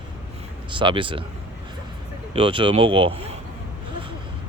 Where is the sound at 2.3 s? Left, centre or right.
Centre.